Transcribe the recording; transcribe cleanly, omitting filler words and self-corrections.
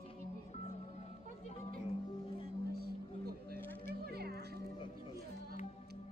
これ。